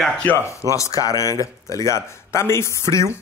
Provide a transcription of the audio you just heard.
Aqui, ó, nosso caranga, tá ligado? Tá meio frio,